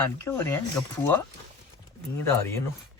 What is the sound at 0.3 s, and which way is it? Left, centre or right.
Speech, centre.